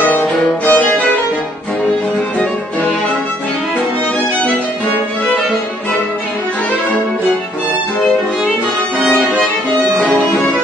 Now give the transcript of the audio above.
(no speech)